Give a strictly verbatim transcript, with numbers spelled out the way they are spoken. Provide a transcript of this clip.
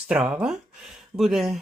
Страва буде.